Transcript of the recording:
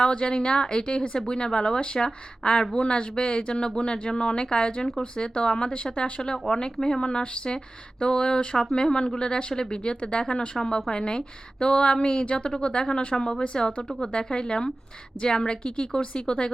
তাও জানি না। এটাই হচ্ছে বুইনার ভালোবাসা। আর বোন আসবে, এই জন্য বোনের জন্য অনেক আয়োজন করছে। তো আমাদের সাথে আসলে অনেক মেহমান আসছে, তো সব মেহমানগুলোর আসলে ভিডিওতে দেখানো সম্ভব হয় নাই। তো আমি যতটুকু দেখানো সম্ভব হয়েছে অতটুকু দেখাইলাম যে আমরা কি কি করছি, কোথায়।